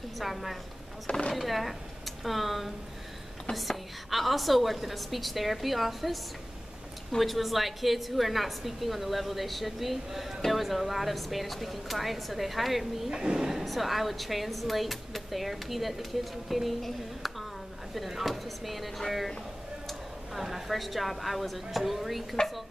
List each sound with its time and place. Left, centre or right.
0.2 s speech: centre
7.2 s speech: centre
13.2 s speech: centre
13.7 s speech: centre
19.9 s a woman's voice: centre